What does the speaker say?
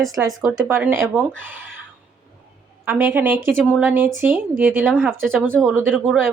Slice করতে পারেন। এবং আমি এখানে 1 কেজি মূলা নিয়েছি, দিয়ে দিলাম হাফ চা চামচ হলুদের গুঁড়ো।